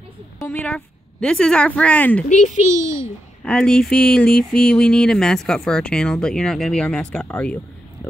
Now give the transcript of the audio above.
We'll meet our... This is our friend! Leafy! Hi, Leafy, Leafy. We need a mascot for our channel, but you're not going to be our mascot, are you?